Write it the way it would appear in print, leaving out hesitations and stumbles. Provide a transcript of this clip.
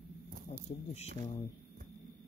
Ó, tudo do chão aí.